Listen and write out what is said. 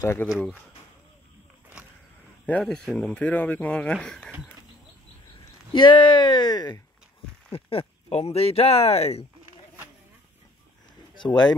Sagen drauf. Ja, die sind am Feierabend machen. Yeah! ผมดีใจ สวย.